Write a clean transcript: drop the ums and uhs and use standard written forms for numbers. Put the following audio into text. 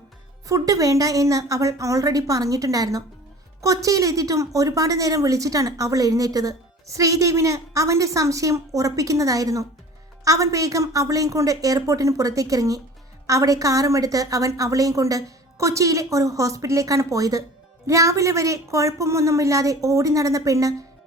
Food വേണ്ട എന്ന് അവൾ ഓൾറെഡി പറഞ്ഞിട്ടുണ്ടായിരുന്നു. കൊച്ചിയിലെത്തിയിട്ടും ഒരുപാട് നേരം വിളിച്ചിട്ടാണ് അവൾ എഴുന്നേറ്റത്. ശ്രീദേവിന് അവന്റെ സംശയം ഉറപ്പിക്കുന്നതായിരുന്നു. അവൻ വേഗം അവളെയും കൊണ്ട് എയർപോർട്ടിന് പുറത്തേക്കിറങ്ങി. അവിടെ കാറുമെടുത്ത് അവൻ അവളെയും കൊണ്ട് കൊച്ചിയിലെ ഒരു ഹോസ്പിറ്റലിലേക്കാണ് പോയത്. രാവിലെ വരെ കുഴപ്പമൊന്നുമില്ലാതെ ഓടി നടന്ന പെണ്ണ്.